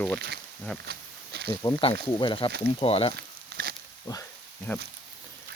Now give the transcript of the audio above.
ชน์นะครับ นี่ผมตั้งคู่ไว้แล้วครับ ผมพอแล้ว โอ้ยนะครับ